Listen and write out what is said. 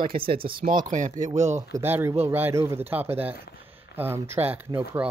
Like I said, it's a small clamp. The battery will ride over the top of that track, no problem.